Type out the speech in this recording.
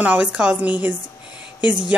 Always calls me his